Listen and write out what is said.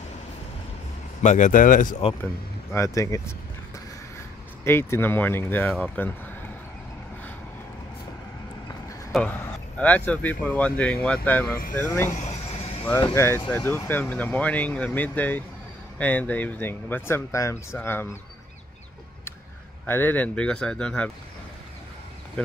Bagatela is open. I think it's 8 in the morning they are open. Oh, lots of people wondering what time I'm filming. Well guys, I do film in the morning, the midday, and the evening. But sometimes I didn't because I don't have.